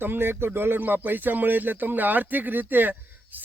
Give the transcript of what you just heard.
તમને એક તો ડોલરમાં પૈસા મળે એટલે તમને આર્થિક રીતે.